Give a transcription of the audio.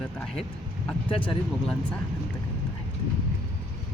आहेत, अत्याचारी मुघलांचा अंत करत आहेत.